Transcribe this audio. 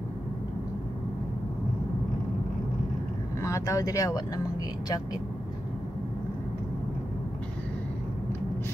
Mga tao diri awat na mga jacket.